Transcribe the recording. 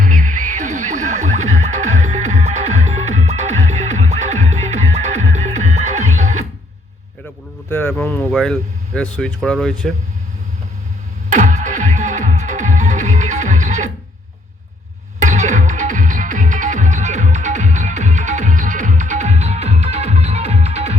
এটা ব্লুটুথের এবং মোবাইল এর সুইচ করা রয়েছে।